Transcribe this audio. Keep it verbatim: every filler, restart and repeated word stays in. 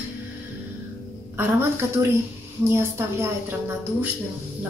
Аромат, который не оставляет равнодушным.